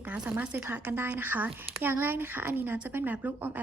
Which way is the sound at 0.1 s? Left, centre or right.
Right.